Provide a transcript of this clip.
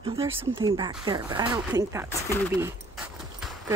Oh, there's something back there, but I don't think that's going to be good.